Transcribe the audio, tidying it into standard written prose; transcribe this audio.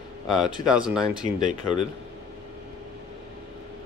2019 date coded.